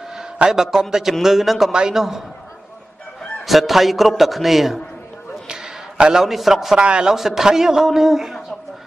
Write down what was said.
ហើយបើកុំតែជំងឺហ្នឹងកុំអីនោះ សេដ្ឋីគ្រប់តែគ្នា។ ឥឡូវនេះស្រុកស្រែ ឥឡូវសេដ្ឋីឥឡូវនេះ។